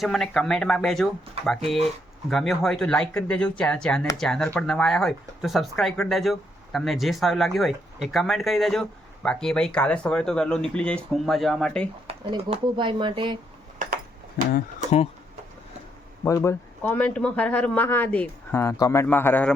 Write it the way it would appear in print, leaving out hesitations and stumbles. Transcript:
છે મને કમેન્ટમાં બેજો. બાકી ગમ્યો હોય તો લાઈક કરી દેજો, ચેનલ પર નવા આવ્યા હોય તો સબસ્ક્રાઈબ કરી દેજો. તમને જે સારું લાગ્યું હોય એ કમેન્ટ કરી દેજો. બાકી ભાઈ, કાલે સવારે તો વહેલો નીકળી જઈશ કુંભમાં જવા માટે. અને ગોપુભાઈ માટે હું બોલ બોલ. કોમેન્ટમાં હર હર મહાદેવ. હા, કોમેન્ટમાં હર હર.